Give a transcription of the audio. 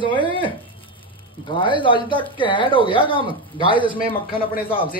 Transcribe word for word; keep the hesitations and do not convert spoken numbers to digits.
Guys आज तक घैंट हो गया काम। गाइस इसमें मक्खन अपने हिसाब से।